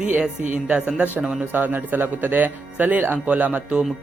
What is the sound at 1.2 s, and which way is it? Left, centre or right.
Speech, centre.